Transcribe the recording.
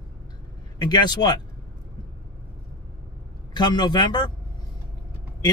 And guess what? Come November,